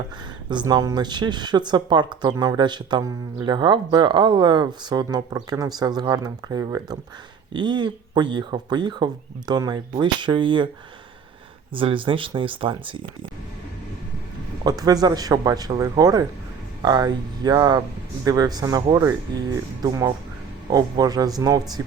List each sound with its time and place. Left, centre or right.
0.5 s speech: centre
11.7 s speech: right
14.6 s speech: centre